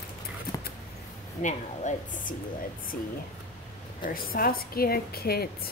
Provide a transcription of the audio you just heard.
Now, let's see. Her Saskia kit.